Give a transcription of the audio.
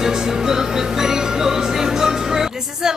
This is a